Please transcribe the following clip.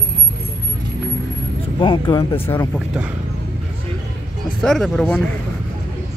Supongo que va a empezar un poquito más tarde, pero bueno.